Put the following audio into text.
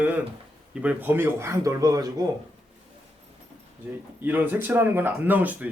이번에 범위가 확 넓어가지고 이제 이런 색칠하는 건 안 나올 수도.